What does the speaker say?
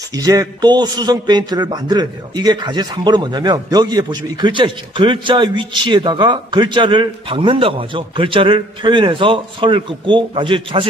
이제 또 수성 페인트를 만들어야 돼요. 이게 과제 3번은 뭐냐면 여기에 보시면 이 글자 있죠. 글자 위치에다가 글자를 박는다고 하죠. 글자를 표현해서 선을 긋고 나중에 자세히.